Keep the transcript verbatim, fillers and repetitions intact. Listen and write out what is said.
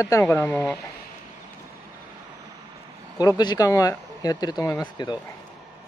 やったのかな、もうご、ろくじかんはやってると思いますけど。